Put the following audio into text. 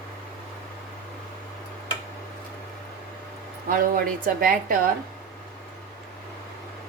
अळूवडीचं batter.